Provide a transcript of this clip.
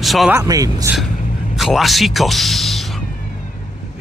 So that means Clásicos.